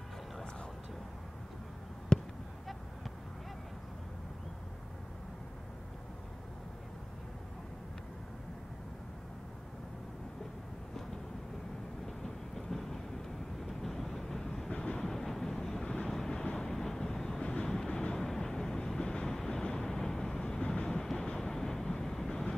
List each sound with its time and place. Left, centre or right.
2.1 s a sound: centre
12.1 s train: centre
13.7 s vehicle: centre
14.8 s train: left
15.0 s vehicle: centre
15.8 s vehicle: left
16.1 s wind noise: centre
16.5 s vehicle: centre